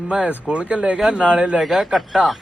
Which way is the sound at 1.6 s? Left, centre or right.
Centre.